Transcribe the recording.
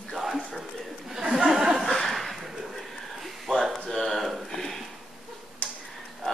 God forbid. But.